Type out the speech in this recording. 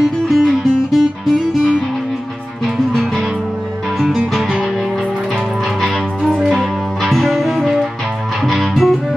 (no speech)